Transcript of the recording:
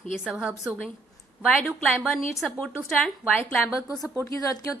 ये सब हर्ब्स हो गई। Why do climber need support to stand? Why climber को सपोर्ट की जरूरत क्यों?